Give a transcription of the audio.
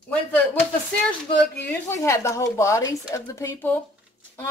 With the Sears book, you usually had the whole bodies of the people.